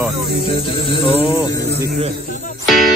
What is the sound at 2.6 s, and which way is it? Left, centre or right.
Music, centre.